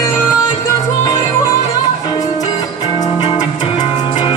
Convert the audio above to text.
Like that's what you wanna do.